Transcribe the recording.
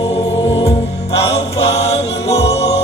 Au fakakoloa.